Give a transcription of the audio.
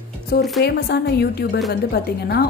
so ஒரு ஃபேமஸான YouTuber வந்து பார்த்தீங்கன்னா